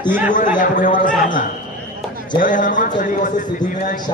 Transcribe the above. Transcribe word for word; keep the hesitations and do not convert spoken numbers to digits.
तीन वर यापुढे होणारा सामना जय हनुमान तरी वर्सेस सिद्धिविनायक.